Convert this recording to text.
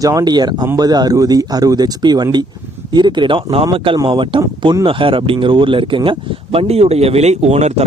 John Deere 50 60 60 HP வண்டி இருக்கிற இடம் நாமக்கல் மாவட்டம் பொன்னகர் அப்படிங்கிற ஊரில் இருக்குங்க. வண்டியுடைய விலை ஓனர்.